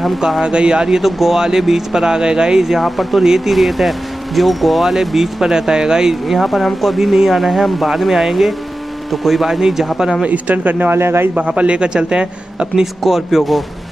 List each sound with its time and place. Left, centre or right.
0.4 s speech: right
1.0 s speech: centre
2.0 s speech: right
2.8 s speech: centre; by 6.1 s right
6.2 s speech: centre
7.0 s speech: centre
9.5 s speech: centre
10.2 s speech: right
11.3 s a man's voice: right
13.0 s speech: centre